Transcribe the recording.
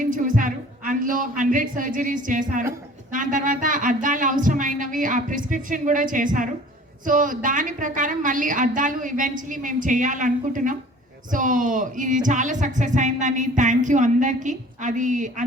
చూశారు. అందులో 100 సర్జరీస్ చేశారు. దాని తర్వాత అద్దాలు అవసరమైనవి ఆ ప్రిస్క్రిప్షన్ కూడా చేశారు. సో దాని ప్రకారం మళ్ళీ అద్దాలు ఈవెన్చువలీ మేము చేయాలనుకుంటున్నాం. సో ఇది చాలా సక్సెస్ అయిందని thank you అందరికీ. అది.